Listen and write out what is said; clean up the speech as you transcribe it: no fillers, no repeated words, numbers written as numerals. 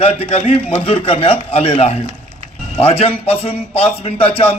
त्या ठिकाणी मंजूर करण्यात आलेला आहे. आजंग पासून 5 मिनिटाच्या.